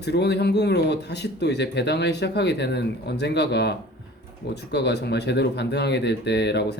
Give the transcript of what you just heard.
들어오는 현금으로 다시 또 이제 배당을 시작하게 되는 언젠가가 뭐 주가가 정말 제대로 반등하게 될 때라고.